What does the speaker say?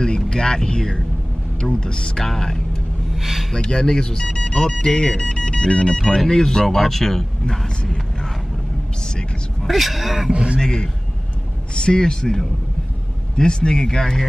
Got here through the sky. Like, y'all niggas was up there. We was in the plane. Bro, watch here. Nah, I see it. Nah, I would've been sick as fuck. Nigga, seriously though. This nigga got here.